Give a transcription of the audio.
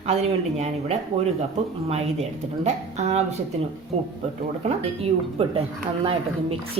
അതിനുവേണ്ടി ഞാനിവിടെ 1 കപ്പ് മൈദ എടുത്തിട്ടുണ്ട്. ആവശ്യത്തിന് ഉപ്പിട്ട് കൊടുക്കണം. ഈ ഉപ്പിട്ട് നന്നായിട്ടൊന്ന് മിക്സ്.